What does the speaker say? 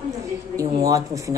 E um ótimo final.